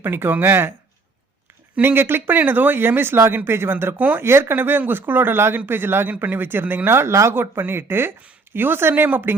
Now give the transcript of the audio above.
பண்ணிக்கோங்க. நீங்கள் click பண்ணினதும் EMIS login page வந்திருக்கும். ஏற்கனவே உங்கள் ஸ்கூலோட login page login பண்ணி வச்சுருந்தீங்கன்னா லாக் அவுட் பண்ணிவிட்டு யூசர் நேம்.